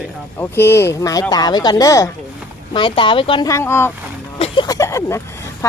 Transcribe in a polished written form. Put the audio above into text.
โอเค หมายตาไว้ก่อนเด้อ หมายตาไว้ก่อนทางออก นะ